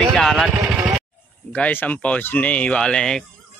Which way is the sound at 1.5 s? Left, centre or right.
Centre.